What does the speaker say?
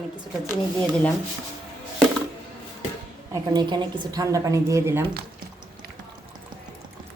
আমি কিছুটা চিনি দিয়ে দিলাম। এখন এখানে কিছু ঠান্ডা পানি দিয়ে দিলাম।